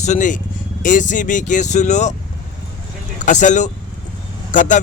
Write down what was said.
ACB కేసులో అసలు కథ.